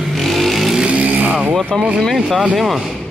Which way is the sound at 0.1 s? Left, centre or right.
Centre.